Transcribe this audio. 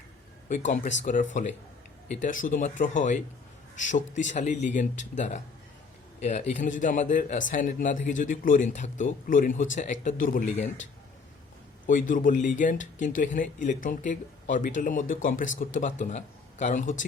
ওই কম্প্রেস করার ফলে। এটা শুধুমাত্র হয় শক্তিশালী লিগ্যান্ড দ্বারা। এখানে যদি আমাদের সায়ানাইড না থেকে যদি ক্লোরিন থাকতো, ক্লোরিন হচ্ছে একটা দুর্বল লিগ্যান্ড। ওই দুর্বল লিগ্যান্ড কিন্তু এখানে ইলেকট্রনকে অরবিটালের মধ্যে কম্প্রেস করতে পারতো না। কারণ হচ্ছে